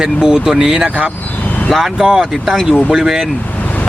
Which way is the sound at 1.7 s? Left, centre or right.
Centre.